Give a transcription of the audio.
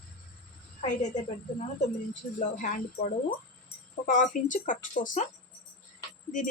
Height అయితే పెడుతున్నాను. 9 ఇంచులు హ్యాండ్ పొడవు, ఒక హాఫ్ ఇంచు ఖర్చు కోసం. దీన్ని.